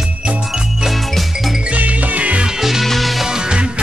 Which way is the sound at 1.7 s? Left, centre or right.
Right.